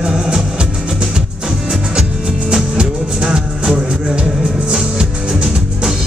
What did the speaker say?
No time for regrets.